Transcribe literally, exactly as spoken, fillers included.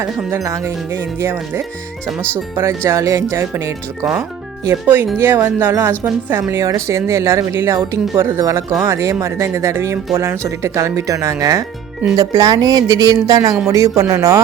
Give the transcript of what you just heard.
அல்ஹம்துலில்லாஹ், நாங்கள் இங்கே இந்தியா வந்து செம்ம சூப்பராக ஜாலியாக என்ஜாய் பண்ணிகிட்ருக்கோம். எப்போ இந்தியா வந்தாலும் ஹஸ்பண்ட் ஃபேமிலியோடு சேர்ந்து எல்லோரும் வெளியில் அவுட்டிங் போகிறது வழக்கம். அதே மாதிரி தான் இந்த தடவையும் போகலான்னு சொல்லிட்டு கிளம்பிட்டோம் நாங்கள். இந்த பிளானே திடீர்னு தான் நாங்கள் முடிவு பண்ணணும்.